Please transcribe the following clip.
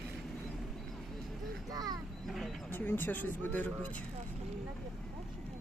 Чи він ще щось буде робити?